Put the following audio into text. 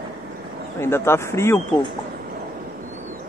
Ainda tá frio um pouco.